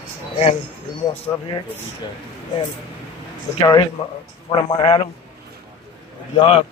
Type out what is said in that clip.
And there's more stuff here. And look out here, in front of my Adam. Y'all.